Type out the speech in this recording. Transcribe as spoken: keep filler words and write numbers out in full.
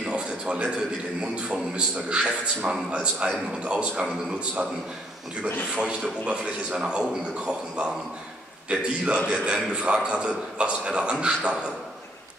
Auf der Toilette, die den Mund von Mister Geschäftsmann als Ein- und Ausgang benutzt hatten und über die feuchte Oberfläche seiner Augen gekrochen waren. Der Dealer, der Dan gefragt hatte, was er da anstarre.